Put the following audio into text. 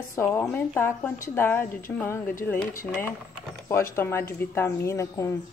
É só aumentar a quantidade de manga, de leite, né? Pode tomar de vitamina com